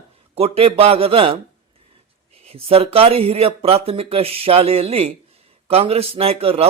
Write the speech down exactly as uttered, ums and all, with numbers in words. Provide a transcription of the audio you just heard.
ಕೋಟೆಭಾಗದ ಸರ್ಕಾರಿ ಹಿರಿಯ ಪ್ರಾಥಮಿಕ ಶಾಲೆಯಲ್ಲಿ ಕಾಂಗ್ರೆಸ್ ನಾಯಕ.